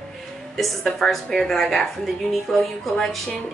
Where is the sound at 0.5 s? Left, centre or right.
Centre.